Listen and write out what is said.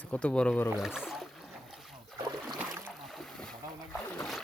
কত বড় বড় গাছ।